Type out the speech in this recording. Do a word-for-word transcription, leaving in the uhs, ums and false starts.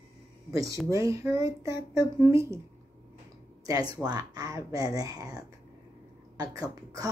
But you ain't heard that from me. That's why I'd rather have a cup of coffee.